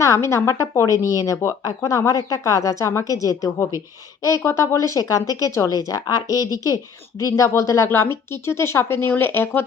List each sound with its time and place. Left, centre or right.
0.0 s a woman's voice: left
7.9 s speech: left